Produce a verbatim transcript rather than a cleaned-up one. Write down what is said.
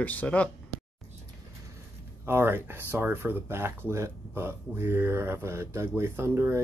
Set up. All right, sorry for the backlit, but we have a Dugway Thunder.